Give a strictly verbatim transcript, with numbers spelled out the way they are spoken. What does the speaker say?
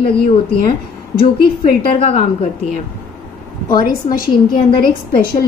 लगी होती हैं जो कि फिल्टर का काम करती हैं। और इस मशीन के अंदर एक स्पेशल।